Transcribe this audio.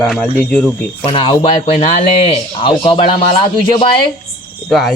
માલ દેજો રૂપિયા. પણ આવું બાઈક કોઈ ના લે, આવું કબાડા માલ આતું છે બાઈક. એ તો હાલ.